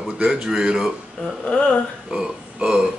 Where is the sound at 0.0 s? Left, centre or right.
Centre.